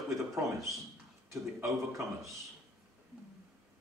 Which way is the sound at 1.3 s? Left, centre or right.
Right.